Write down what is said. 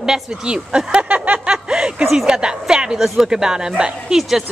mess with you. Because he's got that fabulous look about him, but he's just